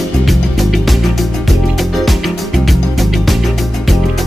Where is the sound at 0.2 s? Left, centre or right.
Centre.